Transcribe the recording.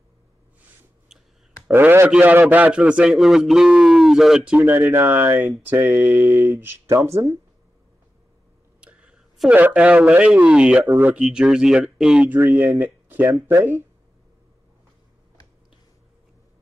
Rookie auto patch for the St. Louis Blues out of 299, Tage Thompson. For LA, rookie jersey of Adrian Kempe.